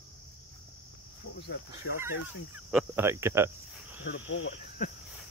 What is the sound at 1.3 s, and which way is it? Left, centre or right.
Speech, left.